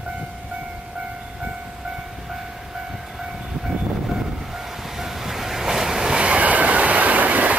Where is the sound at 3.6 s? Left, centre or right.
Centre; by 7.5 s right.